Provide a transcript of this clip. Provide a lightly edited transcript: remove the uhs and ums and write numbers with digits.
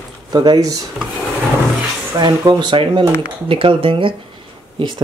तो guys fan को हम साइड में निकाल देंगे इस।